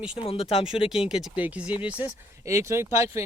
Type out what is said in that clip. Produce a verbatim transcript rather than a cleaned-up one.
Onu da tam şuradaki linke tıklayarak izleyebilirsiniz. Elektronik park freni.